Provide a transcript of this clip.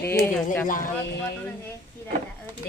นี่เดี๋ยวในลาย ตัวนึงเด้ที่ได้ละเออ